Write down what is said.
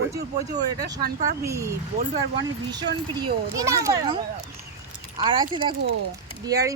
প্রচুর প্রচুর। এটা শনপাপড়ি, বল্টু আর বনের ভীষণ প্রিয়। আর আছে দেখো ডিয়ারি।